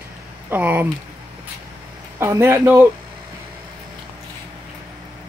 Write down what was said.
On that note,